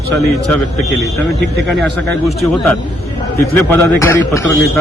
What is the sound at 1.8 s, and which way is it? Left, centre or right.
A man's voice, centre.